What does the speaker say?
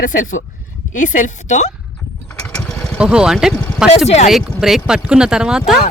Self, ఈ సెల్ఫ్తో. ఓహో, అంటే ఫస్ట్ బ్రేక్ పట్టుకున్న తర్వాత.